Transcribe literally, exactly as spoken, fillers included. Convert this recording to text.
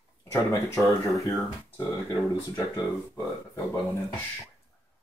I tried to make a charge over here to get over to this objective, but I failed by one inch.